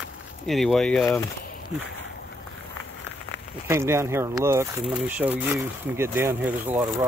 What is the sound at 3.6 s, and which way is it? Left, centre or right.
Speech, centre.